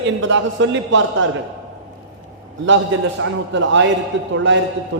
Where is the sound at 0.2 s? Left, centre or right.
Right.